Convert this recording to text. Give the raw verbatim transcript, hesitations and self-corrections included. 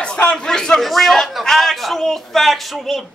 It's time for some real, actual, factual.